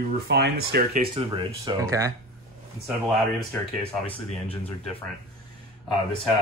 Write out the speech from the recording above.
We refined the staircase to the bridge, so instead of a ladder, you have a staircase. Obviously, the engines are different. This